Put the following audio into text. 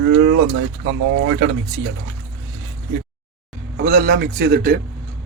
നന്നായിട്ടാണ് mix ചെയ്യാം കേട്ടോ. അപ്പോൾ ഇതെല്ലാം മിക്സ് ചെയ്തിട്ട്.